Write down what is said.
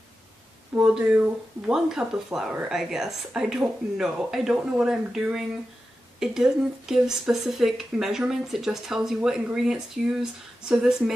We'll do 1 cup of flour, I guess. I don't know. I don't know what I'm doing. It doesn't give specific measurements, it just tells you what ingredients to use, so this may